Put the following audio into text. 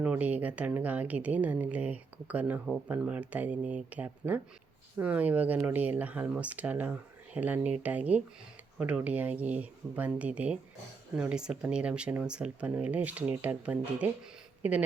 ನೋಡಿ, ಈಗ ತಣ್ಣಗಾಗಿದೆ. ನಾನಿಲ್ಲಿ ಕುಕ್ಕರ್ನ ಓಪನ್ ಮಾಡ್ತಾಯಿದ್ದೀನಿ, ಕ್ಯಾಪ್ನ. ಇವಾಗ ನೋಡಿ, ಎಲ್ಲ ಆಲ್ಮೋಸ್ಟ್ ಎಲ್ಲ ನೀಟಾಗಿ ಹುಡಿ ಹುಡಿಯಾಗಿ ಬಂದಿದೆ. ನೋಡಿ, ಸ್ವಲ್ಪ ನೀರಂಶನೂ ಒಂದು ಸ್ವಲ್ಪನೂ ಇಲ್ಲ, ಎಷ್ಟು ನೀಟಾಗಿ ಬಂದಿದೆ. ಇದನ್ನು.